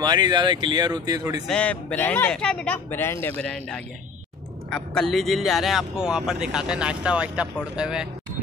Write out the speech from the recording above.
हमारी ज़्यादा क्लियर होती है थोड़ी सी। ब्रांड है, ब्रांड है, ब्रांड आ गया। अब कल्ली झील जा रहे हैं, आपको वहाँ पर दिखाते हैं नाश्ता वाश्ता फोड़ते हुए।